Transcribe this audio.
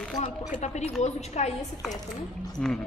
Enquanto, porque tá perigoso de cair esse teto, né?